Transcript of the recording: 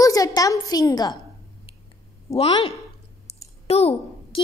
Use your thumb finger. 1, 2.